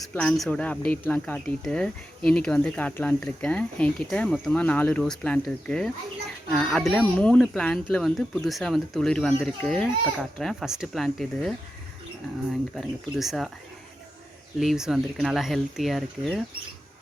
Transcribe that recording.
பிளான்ட்ஸோட அப்டேட்லாம் காட்டிட்டு இன்றைக்கி வந்து காட்டலான்ட்டு இருக்கேன். என்கிட்ட மொத்தமாக 4 ரோஸ் பிளான்ட் இருக்குது. அதில் 3 பிளான்ட்டில் வந்து புதுசாக வந்து துளிர் வந்திருக்கு. இப்போ காட்டுறேன். ஃபஸ்ட்டு பிளான்ட் இது. இங்கே பாருங்கள், புதுசாக லீவ்ஸ் வந்திருக்கு, நல்லா ஹெல்த்தியாக இருக்குது.